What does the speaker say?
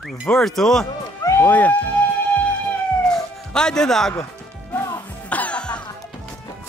Voltou. Olha. Ai, dentro da água.